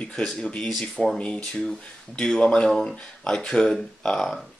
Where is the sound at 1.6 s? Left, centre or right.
Centre.